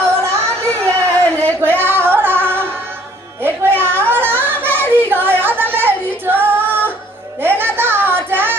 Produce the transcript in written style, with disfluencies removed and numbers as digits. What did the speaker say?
Niĩ nĩngwĩyaũra, nĩngwĩyaũra mĩrigo yothe mĩritũ, nĩgetha hote.